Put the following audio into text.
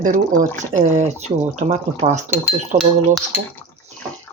Беру от цю томатну пасту, цю столову ложку.